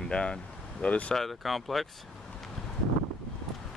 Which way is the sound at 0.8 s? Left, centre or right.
Left.